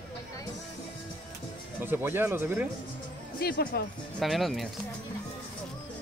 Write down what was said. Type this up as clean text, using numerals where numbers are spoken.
¿No cebolla los de birria? Sí, por favor. También los míos.